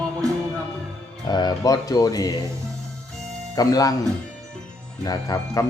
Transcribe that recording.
บอสโจนี่ กำลัง นะครับกำ